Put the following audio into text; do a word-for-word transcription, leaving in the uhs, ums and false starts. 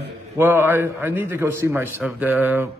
Well, I, I need to go see my uh, the.